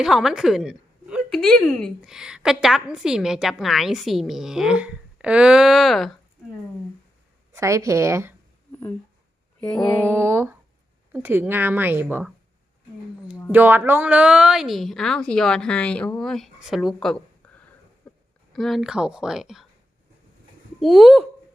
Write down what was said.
ท้องมันขึ้น มันกระดิ้นนี่ ก็จับจั่งซี้แหม จับหงายจั่งซี้แหม เออ ใส่แผล แผล โอ้ มันถืกง่าไม้บ่ แม่นบ่วะ หยอดลงเลยนี่ เอ้า สิหยอดให้ โอ้ย สรุปก็งานเข้าข้อย อู้